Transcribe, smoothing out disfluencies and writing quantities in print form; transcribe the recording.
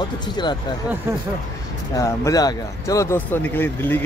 बहुत अच्छी चलाता है। हाँ, मजा आ गया। चलो दोस्तों, निकले दिल्ली।